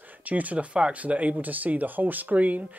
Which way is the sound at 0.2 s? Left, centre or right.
Right.